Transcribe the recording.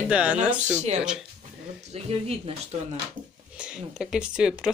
Да, она супер. Вот ее видно, что она. Ну. Так и все, и просто.